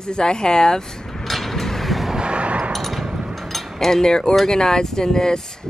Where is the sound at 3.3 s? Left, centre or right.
Centre.